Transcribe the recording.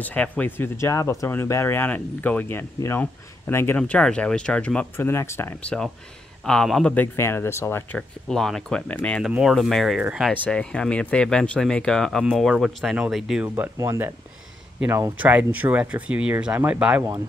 Halfway through the job, I'll throw a new battery on it and go again, you know, and then get them charged. I always charge them up for the next time. So I'm a big fan of this electric lawn equipment, man. The more the merrier, I say. I mean, if they eventually make a mower, which I know they do, but one that, you know, tried and true after a few years, I might buy one.